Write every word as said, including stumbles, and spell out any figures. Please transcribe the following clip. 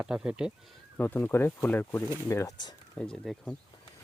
কাটা ফেটে নতুন করে ফুলের কুড়ি বের হচ্ছে। এই যে দেখুন।